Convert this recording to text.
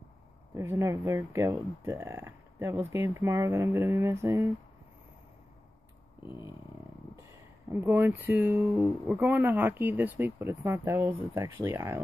There's another Devils game tomorrow that I'm going to be missing. And we're going to hockey this week, but it's not Devils, it's actually Islanders.